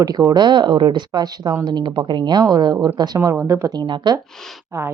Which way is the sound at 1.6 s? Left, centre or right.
Right.